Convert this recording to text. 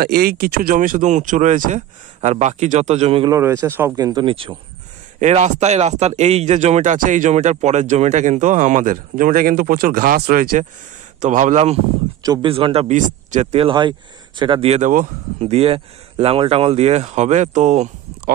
এই কিছু জমি শুধু উঁচু রয়েছে, আর বাকি যত জমিগুলো রয়েছে সব কিন্তু নিচু। এই রাস্তার এই যে জমিটা আছে, এই জমিটার পরের জমিটা কিন্তু আমাদের জমিটা, কিন্তু প্রচুর ঘাস রয়েছে। তো ভাবলাম 24 ঘন্টা 20 যে তেল হয় সেটা দিয়ে দেবো, দিয়ে লাঙল টাঙল দিয়ে হবে। তো।